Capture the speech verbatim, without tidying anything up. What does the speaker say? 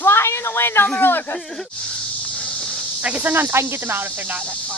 Flying in the wind on the roller coaster. I can sometimes I can get them out if they're not that far.